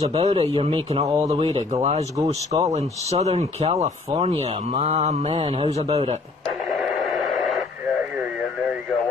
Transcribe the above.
About it? You're making it all the way to Glasgow, Scotland, Southern California. My man, how's about it? Yeah, I hear you. And there you go.